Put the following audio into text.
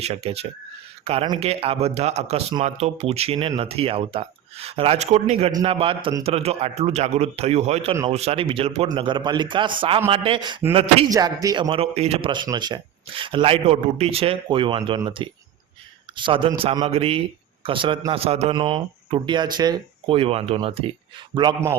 શકે છે, કારણ કે આ બધા અકસ્માતો પૂછીને નથી આવતા. રાજકોટની ઘટના બાદ તંત્ર જો આટલું જાગૃત થયું હોય તો નવસારી વિજલપોર નગરપાલિકા શા માટે નથી જાગતી? અમારો એ જ પ્રશ્ન છે. લાઇટો તૂટી છે, કોઈ વાંધો નથી. સાધન સામગ્રી, કસરતના સાધનો તૂટ્યા છે, કોઈ વાંધો નથી. બ્લોકમાં.